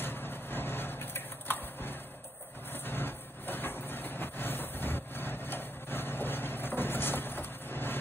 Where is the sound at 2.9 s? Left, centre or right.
Left.